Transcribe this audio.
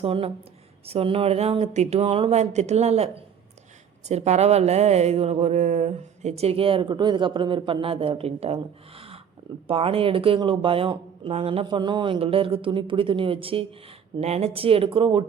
சொன்னோம். சொன்ன உடனே அவங்க திட்டுவாங்களோன்னு பயம், திட்டலாம் இல்லை. சரி பரவாயில்ல, இது உனக்கு ஒரு எச்சரிக்கையாக இருக்கட்டும், இதுக்கப்புறம் இதுமாரி பண்ணாத அப்படின்ட்டாங்க. பானையை எடுக்க எங்களுக்கு பயம். நாங்கள் என்ன பண்ணோம், எங்கள்கிட்ட இருக்க துணி புடி துணி வச்சு நனச்சி எடுக்கிறோம்.